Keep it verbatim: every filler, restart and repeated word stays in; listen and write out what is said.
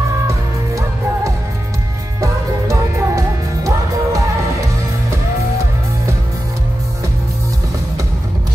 Walk away.